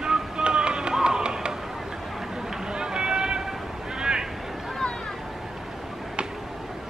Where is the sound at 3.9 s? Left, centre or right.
Centre.